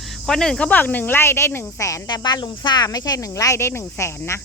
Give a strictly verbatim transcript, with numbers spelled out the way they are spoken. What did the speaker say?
คนอื่นเขาบอกหนึ่งไร่ได้หนึ่งแสนแต่บ้านลุงซ่าไม่ใช่หนึ่งไร่ได้หนึ่งแสนนะ